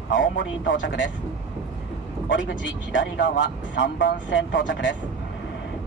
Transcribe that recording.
青森到着です。降り口左側3番線到着です。